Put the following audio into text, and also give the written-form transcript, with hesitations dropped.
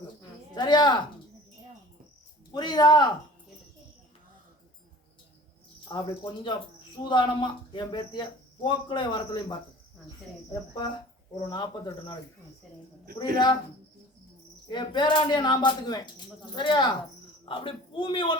சரியா? புரியுதா? அப்படி கொஞ்சம் சூதானமா என் பேத்திய போக்குலையும் வரத்துலையும் பார்த்து. எப்ப ஒரு 48 நாளைக்கு. புரியுதா? என் பேராண்டிய நான் பார்த்துக்குவேன். சரியா? அப்படி பூமி ஒன்று.